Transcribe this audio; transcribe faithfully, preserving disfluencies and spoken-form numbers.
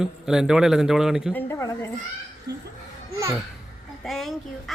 അല്ല, എന്റെ വളയല്ല, നിന്റെ വള കാണിക്കൂ. എന്റെ വള. Thank you.